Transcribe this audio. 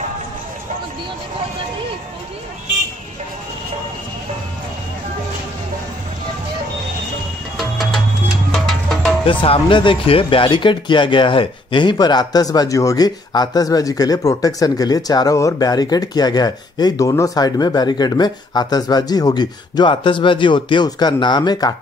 तो सामने देखिए बैरिकेड किया गया है, यहीं पर आतिशबाजी होगी। आतिशबाजी के लिए प्रोटेक्शन के लिए चारों ओर बैरिकेड किया गया है। यही दोनों साइड में बैरिकेड में आतिशबाजी होगी। जो आतिशबाजी होती है उसका नाम है।